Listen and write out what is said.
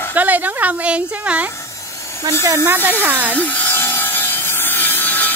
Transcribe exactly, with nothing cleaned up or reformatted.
ก็เลยต้องทำเองใช่ไหม มันเกินมาตรฐาน